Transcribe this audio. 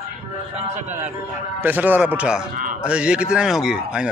65,000 का पट्ठा। अच्छा, ये कितने में होगी फाइनल?